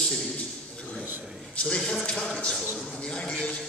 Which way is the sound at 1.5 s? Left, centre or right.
Centre.